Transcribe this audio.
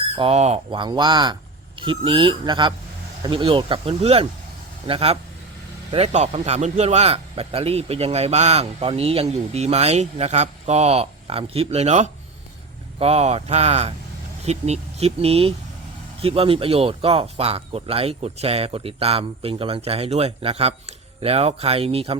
ก็หวังว่าคลิปนี้นะครับจะมีประโยชน์กับเพื่อนๆนะครับ จะได้ตอบคำถามเพื่อนๆว่าแบตเตอรี่เป็นยังไงบ้าง ตอนนี้ยังอยู่ดีไหมนะครับ ก็ตามคลิปเลยเนาะ ก็ถ้าคลิปนี้คิดว่ามีประโยชน์ก็ฝากกดไลค์กดแชร์ กดติดตามเป็นกำลังใจให้ด้วยนะครับ แล้วใครมีคำ